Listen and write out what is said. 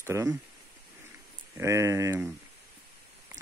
Mostrando.